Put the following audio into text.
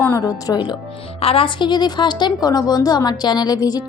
অনুরোধ রইল। আর আজকে যদি ফার্স্ট টাইম কোনো বন্ধু আমার চ্যানেলে ভিজিট